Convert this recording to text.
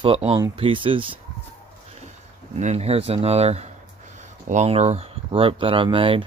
Foot long pieces. And then here's another longer rope that I made.